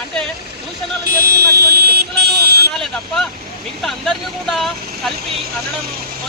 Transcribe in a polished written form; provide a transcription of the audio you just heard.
అంటే దూషణలు చేస్తున్నటువంటి వ్యక్తులను అనాలే తప్ప మిగతా అందరినీ కూడా కలిపి అనడం.